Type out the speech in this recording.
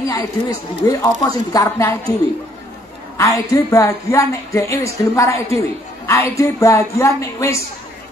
Awake dhewe wis duwe apa sing dikarepne awake dhewe. Awake dhewe bahagia nek dheke wis gelem karo awake dhewe. Awake dhewe bahagia nek wis.